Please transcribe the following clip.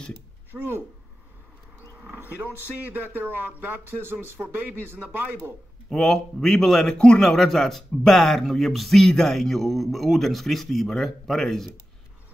True. You don't see that there are baptisms for babies in the Bible. O, Bībelē nekur nav redzēts bērnu jeb zīdaiņu ūdens kristība, ne? Pareizi.